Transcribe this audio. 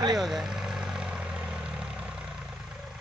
हो जाए।